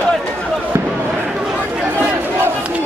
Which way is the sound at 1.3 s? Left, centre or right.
Centre.